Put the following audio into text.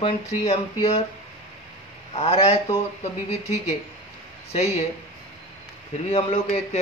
3 ampere आ रहा है तो तभी भी ठीक है, सही है। फिर भी हम लोग एक।